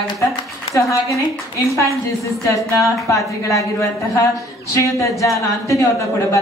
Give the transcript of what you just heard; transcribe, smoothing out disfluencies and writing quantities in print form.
ಆಗುತ್ತಾ. ಸೊ ಹಾಗೇನೆ infant Jesus ಚರ್ಚ್ನ ಪಾತ್ರಿಗಳಾಗಿರುವಂತಹ ಶ್ರೀಯುತ ಜಾನ್ ಆಂಟನಿ ಅವ್ರನ್ನ ಕೂಡ.